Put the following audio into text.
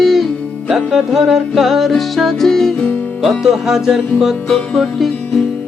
টাকা ধরার কার সাজি, কত হাজার কত কোটি।